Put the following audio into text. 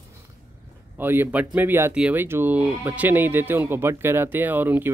और ये बट में भी आती है भाई, जो बच्चे नहीं देते उनको बट कहलाते हैं और उनकी।